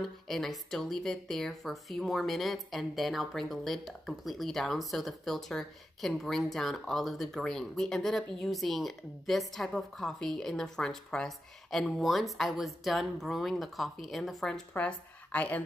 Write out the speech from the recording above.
And I still leave it there for a few more minutes, and then I'll bring the lid completely down so the filter can bring down all of the grain. We ended up using this type of coffee in the French press, and once I was done brewing the coffee in the French press, I ended